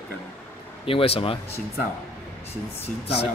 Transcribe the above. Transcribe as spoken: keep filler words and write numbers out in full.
因为什么？行照，行行照要。